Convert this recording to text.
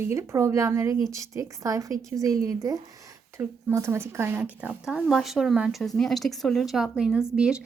İlgili problemlere geçtik. Sayfa 257 Türk Matematik Kaynağı kitaptan. Başlıyorum ben çözmeye. Aşağıdaki soruları cevaplayınız. 1.